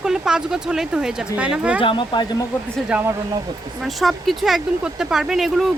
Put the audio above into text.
করলে 5 গজ হলেই তো হয়ে যাবে, তাই না ভাইয়া? জামা পায়জামা করতেছে, জামা রান্নাও করতেছে, মানে সবকিছু একদম করতে পারবেন। এগুলো।